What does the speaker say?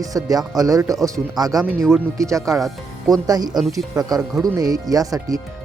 सध्या अलर्ट असून आगामी निवडणुकीच्या काळात कोणताही अनुचित प्रकार घडू नये यासाठी.